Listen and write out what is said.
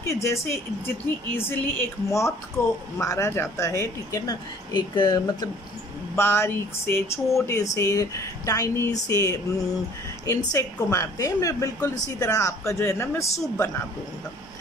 कि जैसे जितनी इजीली एक मॉथ को मारा जाता है, ठीक है ना, एक मतलब बारीक से छोटे से टाइनी से इंसेक्ट को मारते हैं, मैं बिल्कुल इसी तरह आपका जो है ना मैं सूप बना दूंगा।